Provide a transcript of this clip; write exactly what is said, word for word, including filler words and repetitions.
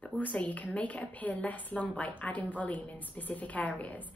But also you can make it appear less long by adding volume in specific areas.